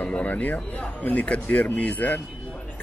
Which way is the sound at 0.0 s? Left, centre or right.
Left.